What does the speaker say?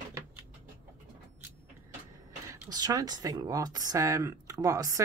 I was trying to think what I